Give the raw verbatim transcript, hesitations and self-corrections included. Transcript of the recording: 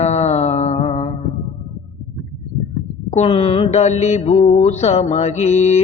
కుండలిభూసమహీ.